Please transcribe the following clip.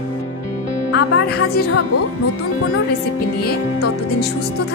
আবার হাজির হব নতুন কোনো রেসিপি নিয়ে। ততদিন সুস্থ।